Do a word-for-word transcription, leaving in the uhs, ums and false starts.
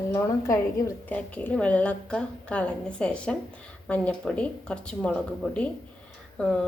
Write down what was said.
നല്ലോണം കഴുകി വൃത്തിയാക്കിയിൽ വെള്ളമൊക്കെ കളഞ്ഞ ശേഷം മഞ്ഞൾപ്പൊടി, കുറച്ച് മുളക് പൊടി.